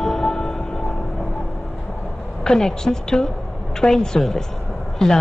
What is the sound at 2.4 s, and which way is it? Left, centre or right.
Speech, centre.